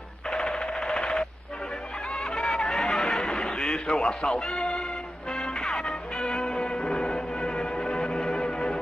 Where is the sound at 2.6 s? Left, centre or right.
Centre.